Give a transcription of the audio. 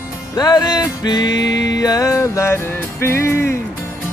Let it be, yeah, let it be.